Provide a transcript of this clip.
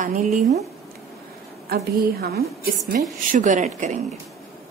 पानी ली हूँ। अभी हम इसमें शुगर ऐड करेंगे।